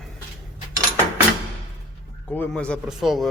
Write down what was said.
Коли ми запресовуємо